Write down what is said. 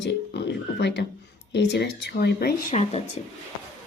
যে উপায়টা, এই যে 6/7 আছে।